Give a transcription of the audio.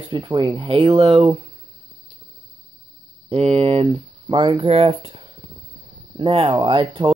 Between Halo and Minecraft. Now, I told